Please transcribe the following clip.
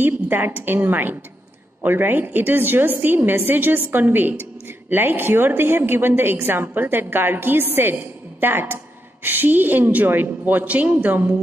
Keep that in mind. Alright, it is just the message is conveyed. Like here they have given the example that Gargi said that she enjoyed watching the